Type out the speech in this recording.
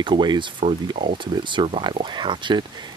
Takeaways for the Ultimate Survival Hatchet.